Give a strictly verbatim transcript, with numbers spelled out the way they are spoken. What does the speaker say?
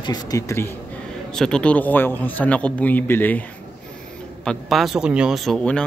fifty-three. So tuturo ko kayo kung saan ako bumibili. Pagpasok nyo, so unang